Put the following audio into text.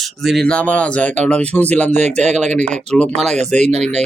যিনি না মারা যায়, কারণ আমি শুনছিলাম যে একটা এক এলাকা নাকি একটা লোক মারা গেছে এই নানি নাই।